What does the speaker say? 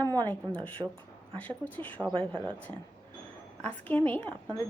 আসসালামু আলাইকুম দর্শক, আশা করছি সবাই ভালো আছেন। আজকে আমি আপনাদের